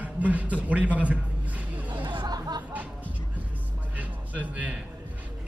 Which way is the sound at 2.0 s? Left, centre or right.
Right.